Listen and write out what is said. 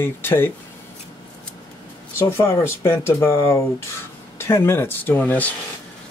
Tape. So far I've spent about 10 minutes doing this.